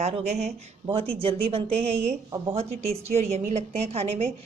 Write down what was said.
हो गए हैं। बहुत ही जल्दी बनते हैं ये और बहुत ही टेस्टी और यमी लगते हैं खाने में।